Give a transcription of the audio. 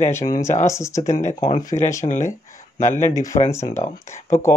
Means ആ സിസ്റ്റത്തിന്റെ കോൺഫിഗറേഷനിൽ നല്ല ഡിഫറൻസ് ഉണ്ടാവും. ഇപ്പോൾ.